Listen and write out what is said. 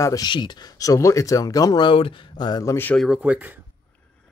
A sheet. So look, it's on Gumroad. Let me show you real quick.